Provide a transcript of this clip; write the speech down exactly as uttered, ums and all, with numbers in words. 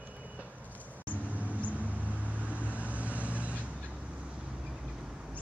(no speech)